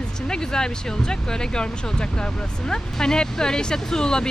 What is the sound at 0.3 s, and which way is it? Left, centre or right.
Speech, centre.